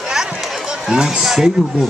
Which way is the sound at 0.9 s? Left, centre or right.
Centre.